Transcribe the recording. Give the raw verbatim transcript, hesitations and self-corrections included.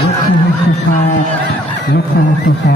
লক্ষ্য হচ্ছে সাত, লক্ষ্য হচ্ছে সাত।